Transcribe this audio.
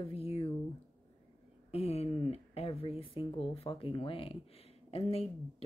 Of you in every single fucking way. And they